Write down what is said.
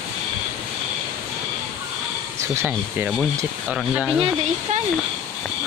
Susah ini, tidak buncit orang jago. Apinya ada ikan.